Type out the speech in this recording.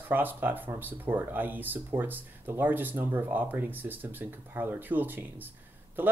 Cross-platform support, i.e. supports the largest number of operating systems and compiler toolchains. The